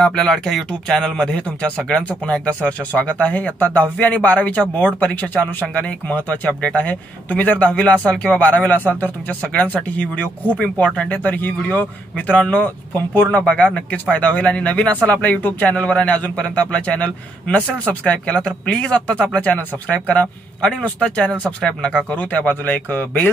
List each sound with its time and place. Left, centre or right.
0.0 s speech: centre
11.1 s speech: left
13.4 s speech: left
22.1 s speech: left